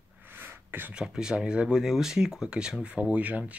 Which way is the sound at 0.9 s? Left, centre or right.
Centre.